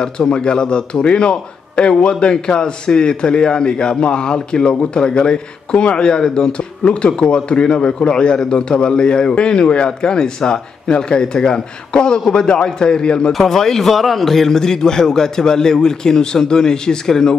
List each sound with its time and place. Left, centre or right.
0.0 s a man's voice: centre